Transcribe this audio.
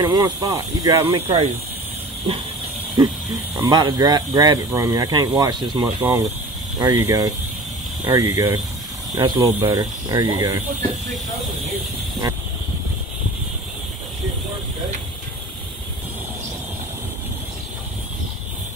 In one spot. You driving me crazy. I'm about to grab it from you. I can't watch this much longer. There you go. There you go. That's a little better. There you go. Put that 6 in here. That shit works, okay?